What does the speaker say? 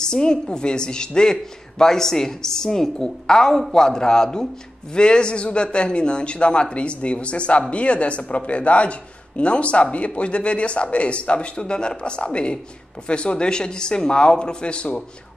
5 vezes D vai ser 5 ao quadrado vezes o determinante da matriz D. Você sabia dessa propriedade? Não sabia, pois deveria saber. Se estava estudando era para saber. Professor, deixa de ser mal, professor.